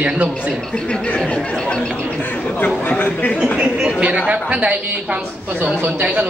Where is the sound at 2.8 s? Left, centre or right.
Left.